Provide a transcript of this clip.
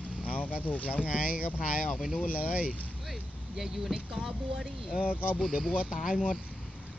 เอาก็ถูกแล้วไงก็พายออกไปนู่นเลย อย่าอยู่ในกอบัวดิ เออก็บุเดี๋ยวบัวตายหมด